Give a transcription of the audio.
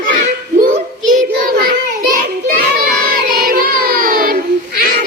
মুক্তি তোমার দেখতে পারে মন।